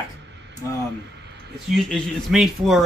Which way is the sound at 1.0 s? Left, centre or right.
Right.